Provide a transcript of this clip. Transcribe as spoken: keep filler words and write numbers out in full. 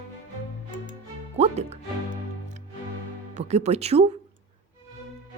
Котик, поки почув.